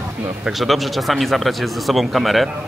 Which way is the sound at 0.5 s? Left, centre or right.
Centre.